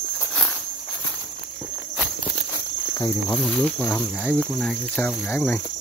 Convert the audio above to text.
Cây thì phẩm không lướt qua không gãy, biết bữa nay cái sao gãy hôm nay.